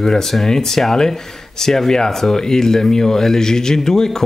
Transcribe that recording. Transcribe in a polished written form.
Configurazione iniziale, si è avviato il mio LG G2.